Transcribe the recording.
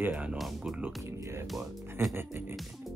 Yeah, I know I'm good looking, yeah, but.